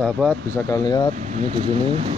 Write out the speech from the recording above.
Sahabat, bisa kalian lihat ini di sini.